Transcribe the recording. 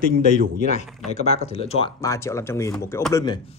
Tinh đầy đủ như này. Đấy, các bác có thể lựa chọn 3.500.000 một cái ốp lưng này.